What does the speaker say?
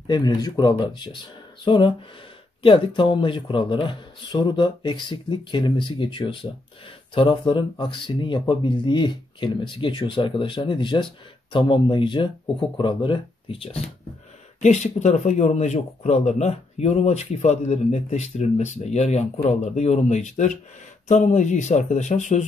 Emredici kurallar diyeceğiz. Sonra geldik tamamlayıcı kurallara. Soruda eksiklik kelimesi geçiyorsa, tarafların aksini yapabildiği kelimesi geçiyorsa arkadaşlar ne diyeceğiz? Tamamlayıcı hukuk kuralları diyeceğiz. Geçtik bu tarafa yorumlayıcı hukuk kurallarına. Yorum açık ifadelerin netleştirilmesine yarayan kurallar da yorumlayıcıdır. Tanımlayıcı ise arkadaşlar söz